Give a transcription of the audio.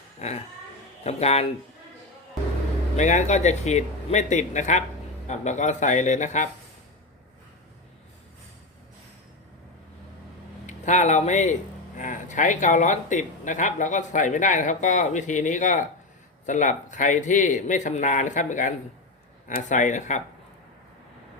ทำการ ไม่งั้นก็จะขีดไม่ติดนะครับครับแล้วก็ใส่เลยนะครับ ถ้าเราไม่ ใช้กาวร้อนติดนะครับเราก็ใส่ไม่ได้นะครับ ก็วิธีนี้ก็ สำหรับใครที่ไม่ชำนาญนะครับในการ ใส่นะครับ